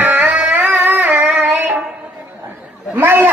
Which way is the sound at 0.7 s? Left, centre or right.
Right.